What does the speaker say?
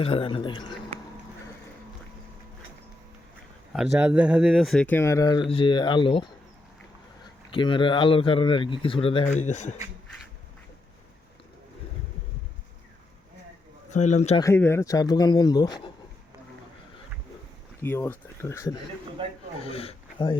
দেখা যায় না দেখেন। আর যা দেখা যাইতেছে ক্যামেরার যে আলো, ক্যামেরার আলোর কারণে আর কি কিছুটা দেখা যাইতেছে। চাইলাম চা খাইবার, চার দোকান বন্ধ। কি অবস্থা একটা দেখছেন।